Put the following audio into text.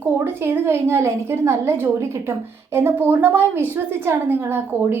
Code ചെയ്ത് കഴിഞ്ഞാൽ എനിക്കൊരു നല്ല ജോലി കിട്ടും എന്ന് പൂർണ്ണമായും വിശ്വസിച്ചാണ് നിങ്ങൾ ആ കോഡ്.